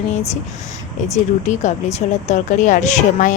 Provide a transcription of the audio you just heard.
নিয়েছি। এই যে রুটি, কাবলি ছোলার তরকারি আর সেমাই।